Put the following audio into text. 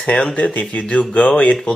Attend it. If you do go, it will